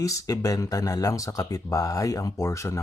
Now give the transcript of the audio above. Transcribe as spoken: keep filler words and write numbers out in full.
Is ibenta na lang sa kapitbahay ang portion ng